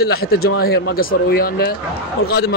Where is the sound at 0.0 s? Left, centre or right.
Left.